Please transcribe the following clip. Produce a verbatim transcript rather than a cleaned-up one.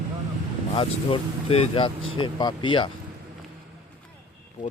মাছ ধরতে যাচ্ছে পাপিয়া।